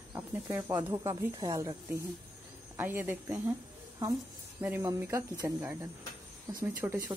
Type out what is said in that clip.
अपने पेड़ पौधों का भी ख्याल रखती हैं। आइए देखते हैं हम मेरी मम्मी का किचन गार्डन। उसमें छोटे छोटे।